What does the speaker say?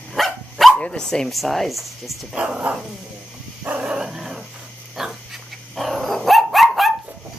They're the same size, just about.